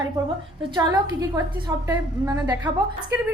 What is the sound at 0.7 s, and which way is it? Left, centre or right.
A woman's voice, centre.